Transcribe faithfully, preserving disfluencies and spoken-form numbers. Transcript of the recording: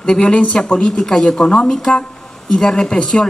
De violencia política y económica y de represión.